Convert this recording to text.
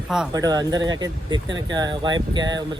But अंदर जाके देखते ना क्या है वाइब क्या है, मतलब।